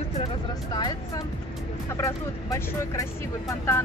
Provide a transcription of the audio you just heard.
Быстро разрастается, образует большой красивый фонтан.